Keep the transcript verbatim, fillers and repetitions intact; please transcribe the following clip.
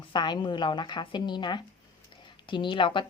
ซ้ายมือเรานะคะ เส้นนี้นะ ทีนี้เราก็